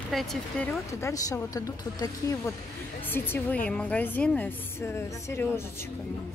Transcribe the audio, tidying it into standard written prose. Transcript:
Пройти вперед, и дальше вот идут вот такие вот сетевые магазины с сережечками.